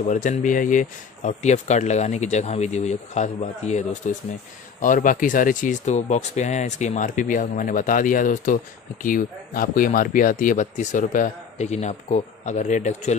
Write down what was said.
Version भी है ये, और TF card लगाने की जगह भी दी हुई है। ख़ास बात ये है दोस्तों इसमें। और बाकी सारी चीज़ तो बॉक्स पे हैं। इसकी MRP भी आपको मैंने बता दिया दोस्तों कि आपको MRP आती है 3200 रुपया, लेकिन आपको अगर रेट एक्चुअल।